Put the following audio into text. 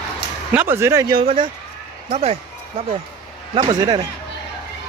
Nắp ở dưới này nhiều con nhá. Nắp này, nắp này, nắp ở dưới này này.